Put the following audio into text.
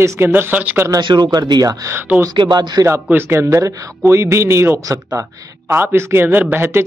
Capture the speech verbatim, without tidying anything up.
इसके अंदर सर्च करना शुरू कर दिया तो उसके बाद फिर आपको इसके अंदर कोई भी नहीं रोक सकता। आप इसके अंदर बहते।